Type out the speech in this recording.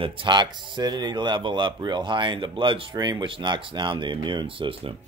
The toxicity level up real high in the bloodstream, which knocks down the immune system.